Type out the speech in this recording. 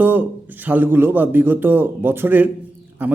সালগুলো বা বিগত বছরের।